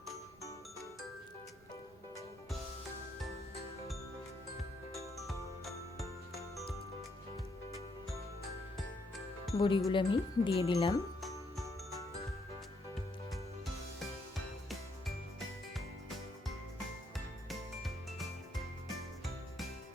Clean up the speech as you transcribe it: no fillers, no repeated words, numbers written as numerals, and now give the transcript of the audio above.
বড়িগুলো আমি দিয়ে দিলাম।